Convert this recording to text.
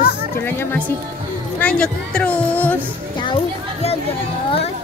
Jalannya masih nanjak terus. Jauh ya guys.